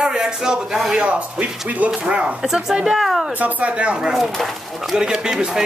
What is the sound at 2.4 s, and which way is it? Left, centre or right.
Speech, centre.